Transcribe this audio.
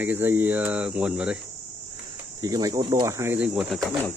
Cái dây nguồn vào đây thì cái mạch ốt đo, hai cái dây nguồn là cắm vào.